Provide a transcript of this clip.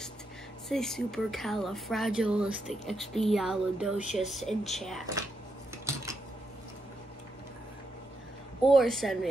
Say supercalifragilisticexpialidocious in chat. Or send me